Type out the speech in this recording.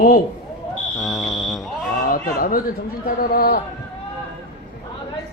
아. 아, 또 남효진 정신 차려라.